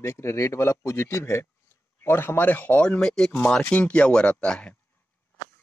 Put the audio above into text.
देख रहे रेड वाला पॉजिटिव है और हमारे हॉर्न में एक मार्किंग किया हुआ रहता है।